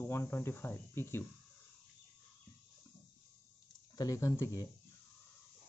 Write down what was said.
125 PQ। তাহলে এখান থেকে।